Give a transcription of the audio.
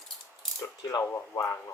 จุดที่เราวางเนาะ